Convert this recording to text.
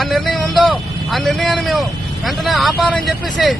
నిర్ణయం ఉందో ఆ నిర్ణయాన్ని మేము వెంటనే ఆపాలని చెప్పేసి.